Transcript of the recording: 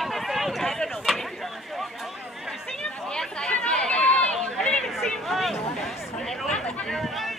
I don't know. Yes, I did. I didn't even see him.